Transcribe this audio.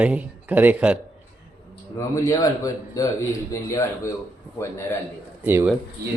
નહીં ખરેખર. નોમું લેવાનું કોઈ 10-20 રૂપિયા લેવાનું, કોઈ કોઈ ના લેવાનું. એવું એમ.